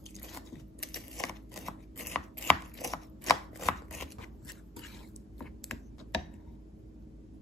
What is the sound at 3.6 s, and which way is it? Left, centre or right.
Chopping, centre.